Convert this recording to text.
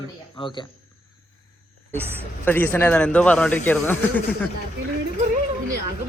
Okay, Satheesan ഏതാണ് എന്തോ പറഞ്ഞോണ്ടിരിക്കായിരുന്നു.